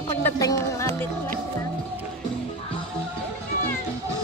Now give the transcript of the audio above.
Pagdating, nandito na sila.